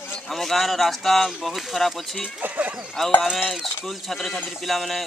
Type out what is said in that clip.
ଆମ ଗାଁର ରାସ୍ତା ବହୁତ ଖରାପ ଅଛି, ଆଉ ଆମେ ସ୍କୁଲ ଛାତ୍ରଛାତ୍ରୀ ପିଲାମାନେ।